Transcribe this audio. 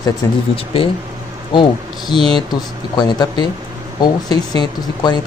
720p ou 540p ou 640.